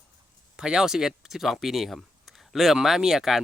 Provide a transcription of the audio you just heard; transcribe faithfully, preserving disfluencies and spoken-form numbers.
พะเยาสิบเอ็ด สิบสอง ปีนี้ครับ เริ่มมามีอาการ